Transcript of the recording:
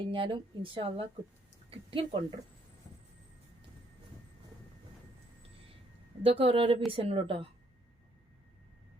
കഴിഞ്ഞാലും ഇൻഷാ അള്ളാ കിട്ടിയാൽ കൊണ്ടുവരും. ഇതൊക്കെ ഓരോരോ പീസുള്ളൂ കേട്ടോ.